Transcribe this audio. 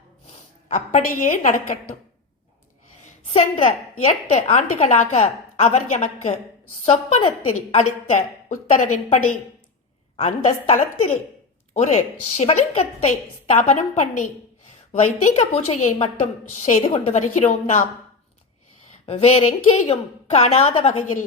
அப்படியே நடக்கட்டும். சென்ற 8 ஆண்டுகளாக அவர் எமக்கு சொப்பனத்தில் அளித்த உத்தரவின்படி அந்த ஸ்தலத்தில் ஒரு சிவலிங்கத்தை ஸ்தாபனம் பண்ணி வைதிக பூஜையை மட்டும் செய்து கொண்டு வருகிறோம் நாம். வேறெங்கேயும் காணாத வகையில்.